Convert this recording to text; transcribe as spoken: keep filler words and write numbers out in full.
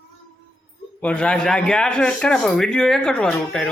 બસ આ આ ગયા છે ખરા, પણ વિડીયો એક જ વાર ઉતાર્યો.